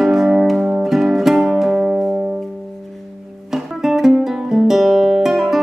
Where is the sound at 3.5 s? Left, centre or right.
Centre.